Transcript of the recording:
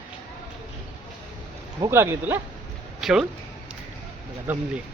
भूक लागली तुला खेळून? बघा, दमली.